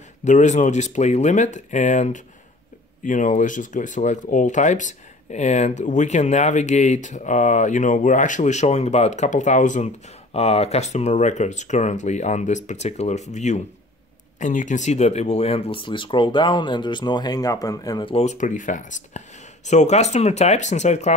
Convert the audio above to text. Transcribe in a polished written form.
There is no display limit, and you know, let's just go select all types, and we can navigate. You know, we're actually showing about a couple thousand customer records currently on this particular view. And you can see that it will endlessly scroll down and there's no hang up, and it loads pretty fast. So customer types inside